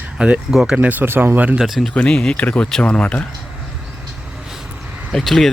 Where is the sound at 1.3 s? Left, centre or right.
Right.